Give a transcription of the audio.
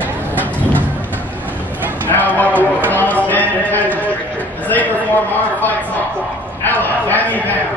Now welcome the Thomas Band and Pageantry as they perform our fight song, Alabama.